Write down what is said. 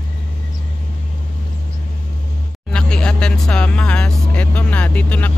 Naki-attend sa mass, eto na, dito na.